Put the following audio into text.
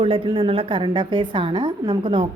ബുള്ളറ്റിൽ നിന്നുള്ള current affairs ആണ്. നമുക്ക് നോക്കാം.